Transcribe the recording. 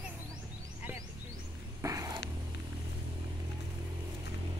Are, picture.